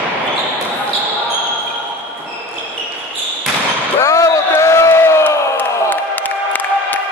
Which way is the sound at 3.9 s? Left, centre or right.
Left.